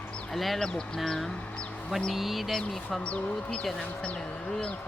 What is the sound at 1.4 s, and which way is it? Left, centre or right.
Speech, left.